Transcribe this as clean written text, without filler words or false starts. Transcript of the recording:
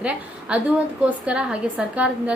ಅದು ಅದಕ್ಕೋಸ್ಕರ ಹಾಗೆ ಸರ್ಕಾರದಿಂದ.